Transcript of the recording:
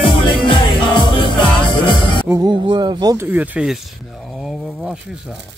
Hoe vond u het feest? Nou, dat was gezellig.